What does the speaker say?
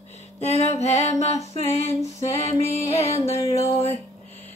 That I've had my friends, family, and the Lord.